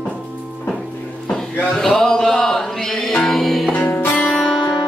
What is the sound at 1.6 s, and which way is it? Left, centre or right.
Music, centre.